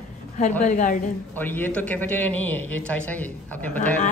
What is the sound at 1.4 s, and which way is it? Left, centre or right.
A man's voice, centre.